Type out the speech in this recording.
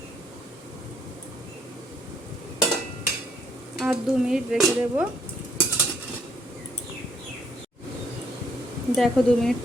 আর 2 minute রেখে দেব। দেখো 2 minute.